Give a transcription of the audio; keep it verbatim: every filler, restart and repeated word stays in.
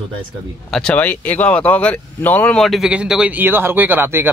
होता है इसका भी। अच्छा भाई एक बार बताओ, अगर नॉर्मल मॉडिफिकेशन देखो ये तो हर कोई कराते ही।